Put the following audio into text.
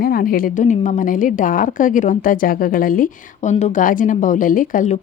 ನಾನು ಹೇಳಿದ್ದು ನಿಮ್ಮ ಮನೆಯಲ್ಲಿ ಡಾರ್ಕ್ ಆಗಿರುವಂಥ ಜಾಗಗಳಲ್ಲಿ ಒಂದು ಗಾಜಿನ ಬೌಲಲ್ಲಿ ಕಲ್ಲು.